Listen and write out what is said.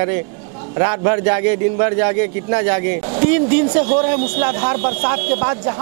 करें, रात भर जागे, दिन भर जागे, कितना जागे। 3 दिन से हो रहे मूसलाधार बरसात के बाद जहां।